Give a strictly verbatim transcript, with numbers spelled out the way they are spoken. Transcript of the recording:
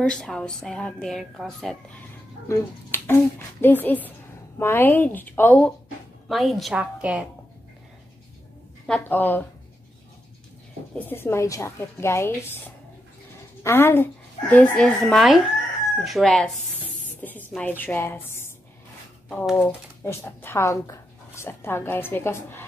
First house, I have their closet. Mm. And this is my oh my jacket. Not all. This is my jacket, guys. And this is my dress. This is my dress. Oh, there's a tag. There's a tag, guys, because